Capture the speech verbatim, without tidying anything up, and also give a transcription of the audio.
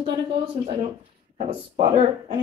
Gonna go since I don't have a spotter.